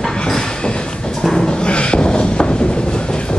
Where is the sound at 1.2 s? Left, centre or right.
Centre.